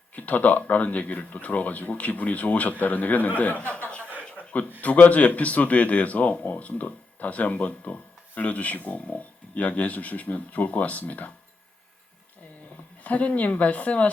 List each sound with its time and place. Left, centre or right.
0.1 s speech: left
4.8 s speech: left
13.0 s speech: left